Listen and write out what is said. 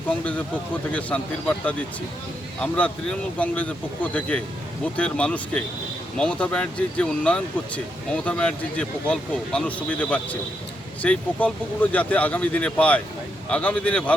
কংগ্রেসের পক্ষ থেকে শান্তির বার্তা দিচ্ছি। আমরা তৃণমূল কংগ্রেসের পক্ষ থেকে বুথের মানুষকে মমতা ব্যানার্জি যে উন্নয়ন করছে, মমতা ব্যানার্জির যে প্রকল্প মানুষ সুবিধে পাচ্ছে, সেই প্রকল্পগুলো যাতে আগামী দিনে পায়, আগামী দিনে।